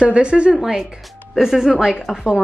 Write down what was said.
So this isn't like a full